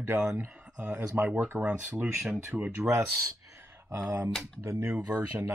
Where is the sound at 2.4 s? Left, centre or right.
Right.